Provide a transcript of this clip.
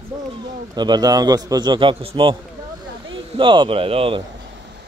Dobar dan, gospođo, kako smo? Dobro je, dobro.